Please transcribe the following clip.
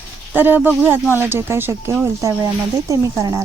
तर बघूयात, मला जे काही शक्य होईल त्या वेळामध्ये ते मी करणार.